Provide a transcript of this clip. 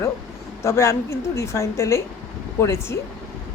তবে আমি কিন্তু রিফাইন তেলেই করেছি।